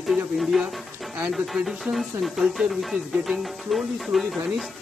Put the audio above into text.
Of India and the traditions and culture which is getting slowly, slowly vanished.